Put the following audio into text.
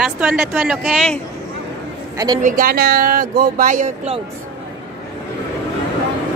Last one, that one, okay? And then we gonna go buy your clothes.